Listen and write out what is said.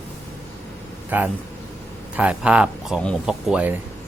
การ ถ่ายภาพของหลวงพ่อกวย